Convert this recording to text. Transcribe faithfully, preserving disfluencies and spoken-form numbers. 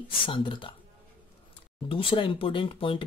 सांद्रता। दूसरा important point.